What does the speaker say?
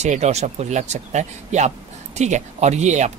और सब कुछ लग सकता है ये आप, ठीक है। और ये आप।